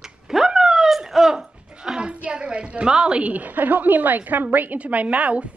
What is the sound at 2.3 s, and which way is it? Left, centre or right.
A woman's voice, right.